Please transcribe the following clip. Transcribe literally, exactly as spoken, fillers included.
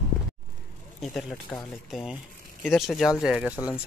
इधर लटका लेते हैं, इधर से जाल जाएगा सलन।